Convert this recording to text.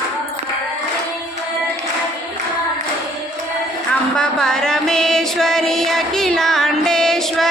Amba Parameshwari Akhilandeshwari.